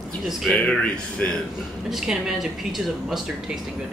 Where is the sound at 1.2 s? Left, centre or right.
Centre.